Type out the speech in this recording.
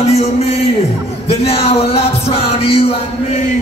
You and me, that now laps round you and me.